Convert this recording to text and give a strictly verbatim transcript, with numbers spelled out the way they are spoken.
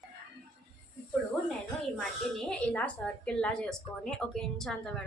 ఇప్పుడు నేను ఈ మట్టిని ఇలా సర్కిల్లా చేసుకొని ఒక ఇంచ్ అంత.